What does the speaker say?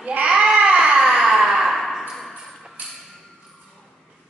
Yeah.